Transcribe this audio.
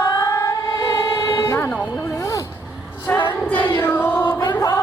หน้าน้องเร็ว ฉันจะอยู่เป็นเพราะ